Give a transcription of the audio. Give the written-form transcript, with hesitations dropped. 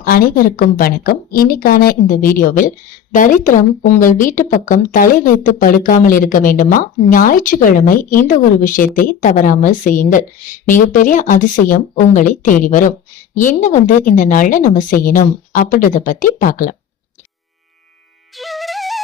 அனைவருக்கும் வணக்கம். இன்னைக்கான இந்த வீடியோவில் தரித்திரம் உங்கள் வீட்டு பக்கம் தலை வைத்து படுக்காமல் இருக்க வேண்டுமா? ஞாயிற்றுக்கிழமை இந்த ஒரு விஷயத்தை தவறாமல் செய்யுங்கள். மிகப்பெரிய அதிசயம் உங்களை தேடி வரும். என்ன இந்த நாள்ல நம்ம செய்யணும் அப்படின்றத பத்தி பார்க்கலாம்.